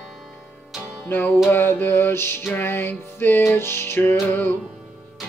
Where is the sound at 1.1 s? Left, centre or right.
Left.